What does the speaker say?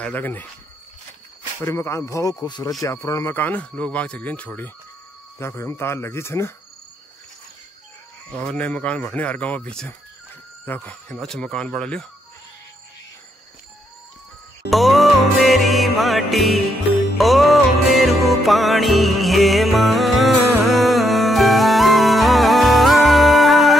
फायदा नहीं। और ये मकान बहुत खूबसूरत है, पुराना मकान लोग बाग चल गए छोड़ी। देखो हम तार लगी छे ना और नए मकान बनने हर गाँव बीच। देखो अच्छा मकान बना लियो। ओ मेरी माटी, ओ मेरू पानी है माँ।